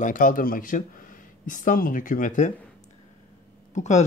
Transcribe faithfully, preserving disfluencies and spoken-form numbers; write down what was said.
Kaldırmak için İstanbul hükümeti bu